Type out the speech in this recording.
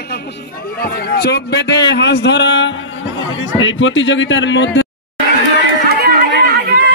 চোখ বেঁধে হাঁস ধরা এই প্রতিযোগিতার মধ্যে।